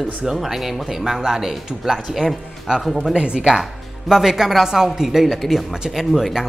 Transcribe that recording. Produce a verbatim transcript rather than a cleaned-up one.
Tự sướng mà anh em có thể mang ra để chụp lại chị em, à, không có vấn đề gì cả. Và về camera sau thì đây là cái điểm mà chiếc S mười đang.